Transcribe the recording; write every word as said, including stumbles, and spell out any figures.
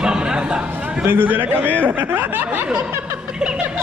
Te ensució la camisa.